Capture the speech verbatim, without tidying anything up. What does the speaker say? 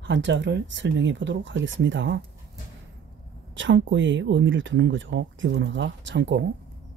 한자를 설명해 보도록 하겠습니다. 창고에 의미를 두는 거죠. 기본어가 창고.